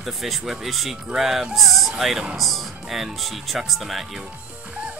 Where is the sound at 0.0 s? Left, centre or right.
Centre.